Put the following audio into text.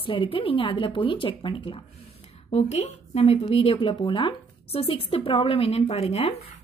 இருக்குது, நீங்கள் அதில் போய் செக் பண்ணிக்கலாம். ஓகே, நம்ம இப்போ வீடியோக்குள்ளே போகலாம். So sixth problem என்னன்னு பாருங்கள்.